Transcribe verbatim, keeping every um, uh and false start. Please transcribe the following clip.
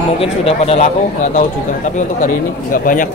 Mungkin sudah pada laku, nggak tahu juga. Tapi untuk hari ini nggak banyak.